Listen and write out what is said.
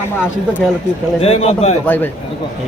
আমার আশিস তো খেয়াল তুই খেলে। ভাই ভাই।